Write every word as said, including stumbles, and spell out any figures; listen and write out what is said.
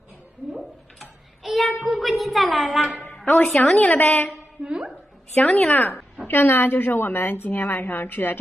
嗯，哎呀，姑姑你咋来啦？啊，我想你了呗。嗯，想你了。这呢就是我们今天晚上吃的。